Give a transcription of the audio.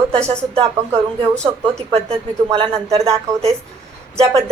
तशासुद्धा आपण करून घेऊ शकतो. ती पद्धत मी तुम्हाला नंतर दाखवतेच. ज्या पद्धत.